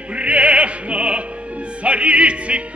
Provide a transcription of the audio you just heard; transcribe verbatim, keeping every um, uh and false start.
Небрежно царицы.